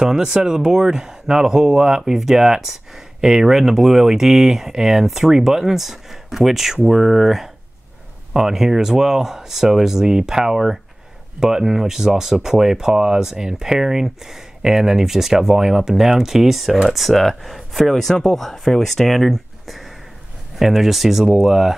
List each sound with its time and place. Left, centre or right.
0.0 s speech: centre